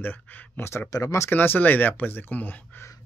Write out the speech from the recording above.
Mostrar, pero más que nada esa es la idea, pues, de cómo.